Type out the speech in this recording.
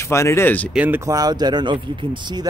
Fun it is. In the clouds, I don't know if you can see that.